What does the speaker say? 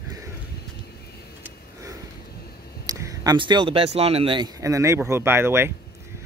I'm still the best lawn in the neighborhood, by the way.